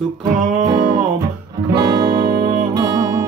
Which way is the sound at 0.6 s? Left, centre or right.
Centre.